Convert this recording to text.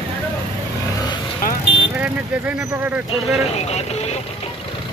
हाँ, कैसे नहीं पकड़ रहे, छोड़ दे रहे।